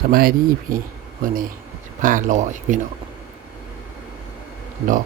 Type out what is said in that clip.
สบายดีพี่ มื้อนี้สิพาเลาะอีกพี่น้อง เลาะ